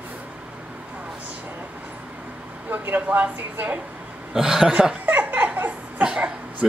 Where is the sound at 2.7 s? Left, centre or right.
Right.